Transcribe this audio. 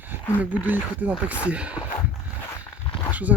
І не буду їхати на таксі. Що зараз.